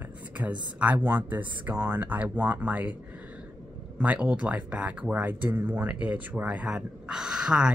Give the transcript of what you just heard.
Because I want this gone. I want my old life back where I didn't want to itch, where I had high